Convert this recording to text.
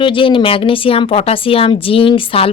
Nitrogen, magnesium, potassium, zinc,